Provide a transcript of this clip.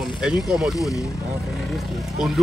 Ẹ̀yin kọ́ ọmọlúwo ní Ondo.